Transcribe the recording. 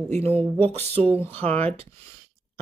work so hard.